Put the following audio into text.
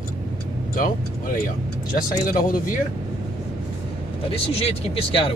Então, olha aí, ó. Já saindo da rodovia, tá desse jeito aqui em Peschiera.